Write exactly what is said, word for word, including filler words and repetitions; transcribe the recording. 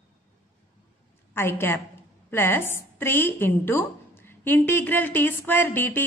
I cap plus three into integral t square dt.